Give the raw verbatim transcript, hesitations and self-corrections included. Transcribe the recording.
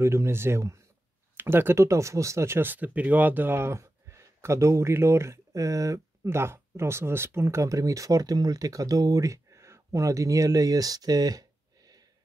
Lui Dumnezeu. Dacă tot au fost această perioadă a cadourilor, da, vreau să vă spun că am primit foarte multe cadouri. Una din ele este